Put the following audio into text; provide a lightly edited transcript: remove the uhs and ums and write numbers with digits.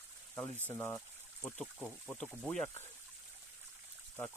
Nalazi se na potoku Bujak. Tako.